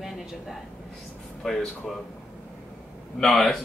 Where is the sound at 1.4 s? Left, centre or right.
Centre.